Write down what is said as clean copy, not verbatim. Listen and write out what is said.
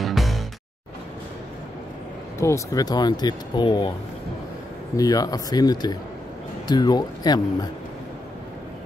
Då ska vi ta en titt på nya Affinity Duo M.